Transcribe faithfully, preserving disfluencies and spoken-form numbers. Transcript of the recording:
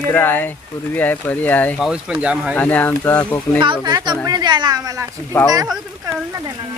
रुद्र आहे, पूर्वी आहे, परी आहे. पाऊस पण जाम आहे. आणि आमचा कोकणी योगेश पण आहे. कंपनी द्यायला आम्हाला शूटिंग पाऊस. करायला फक्त तुम्ही करून ना देणार.